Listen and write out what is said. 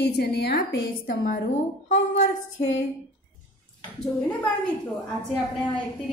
Page અને આ page તમારું હોમવર્ક છે. જોયું ને બાળ મિત્રો, આજે આપણે આ એક્ટિવિટી.